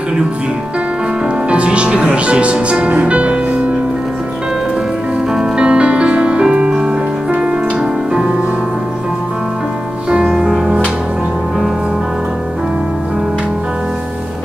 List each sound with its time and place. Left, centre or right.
1.2 s speech: right
2.9 s music: right
5.3 s music: centre
10.0 s music: centre